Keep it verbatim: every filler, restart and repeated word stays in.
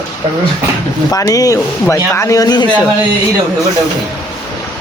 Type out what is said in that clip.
পানি ভাই, পানিও নিয়ে এসো। এইটা উঠে, ওটা উঠে।